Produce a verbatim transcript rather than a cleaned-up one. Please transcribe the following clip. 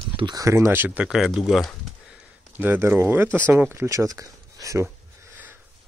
Тут хреначит такая дуга. Дай дорогу. Это сама крыльчатка. Все.